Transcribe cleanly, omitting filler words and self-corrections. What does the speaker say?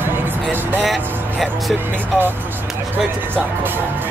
And that had took me up straight to the top.